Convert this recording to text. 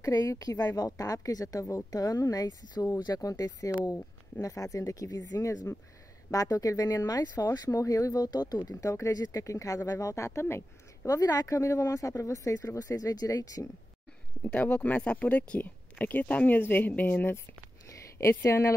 Creio que vai voltar, porque já tá voltando, né? Isso já aconteceu na fazenda aqui vizinhas. Bateu aquele veneno mais forte, morreu e voltou tudo. Então, eu acredito que aqui em casa vai voltar também. Eu vou virar a câmera e vou mostrar pra vocês verem direitinho. Então, eu vou começar por aqui. Aqui tá minhas verbenas. Esse ano